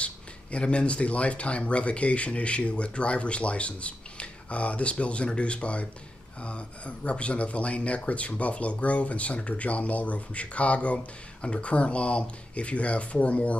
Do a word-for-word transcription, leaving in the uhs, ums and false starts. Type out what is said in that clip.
It amends the lifetime revocation issue with driver's license. Uh, this bill is introduced by uh, Representative Elaine Nekritz from Buffalo Grove and Senator John Mulroe from Chicago. Under current law, if you have four or more